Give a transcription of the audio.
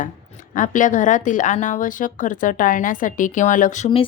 आपल्या घरातील अनावश्यक खर्च टाळण्यासाठी किंवा लक्ष्मी.